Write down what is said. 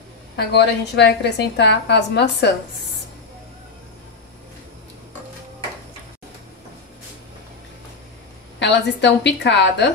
Agora a gente vai acrescentar as maçãs. Elas estão picadas.